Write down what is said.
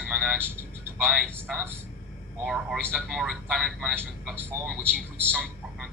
Manage to buy staff, or is that more a talent management platform which includes some procurement?